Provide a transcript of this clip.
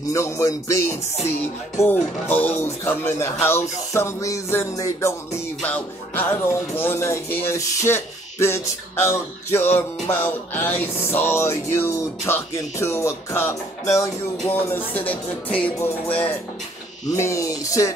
No one Batsy. Who hoes come in the house? Some reason they don't leave out. I don't wanna hear shit, bitch, out your mouth. I saw you talking to a cop. Now you wanna sit at the table with me. Shit.